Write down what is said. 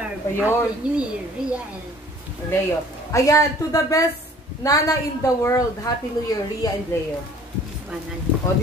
Ayun. Happy New Year, Ria and Leo. Ayan, to the best Nana in the world. Happy New Year, Ria and Leo. This one. Oh,